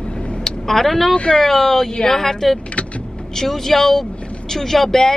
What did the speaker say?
I don't know, girl. You don't have to choose your bed.